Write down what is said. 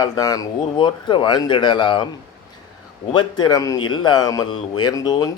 தான் ஊர் போற்ற வாழ்ந்திடலாம். உபத்திரம் இல்லாமல் உயர்ந்தோங்கி.